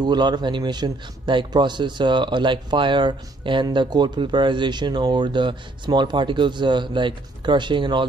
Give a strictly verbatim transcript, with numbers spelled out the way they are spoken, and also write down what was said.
A lot of animation like process, uh, like fire and the coal pulverization or the small particles, uh, like crushing and all.